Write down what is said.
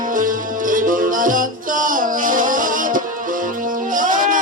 এই পোড়ায় অন্তর।